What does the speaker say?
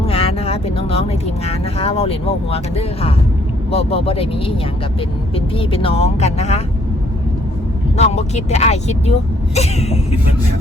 งานนะคะ เป็นน้องๆในทีมงานนะคะเว้าเหรียญเว้าหัวกันเด้อค่ะ บ่ได้มีอีหยังกับเป็นพี่เป็นน้องกันนะคะ น้องบ่คิดแต่อ้ายคิดอยู่